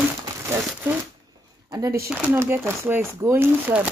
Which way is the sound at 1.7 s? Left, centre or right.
Right.